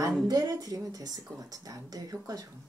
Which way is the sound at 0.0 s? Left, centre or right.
Right.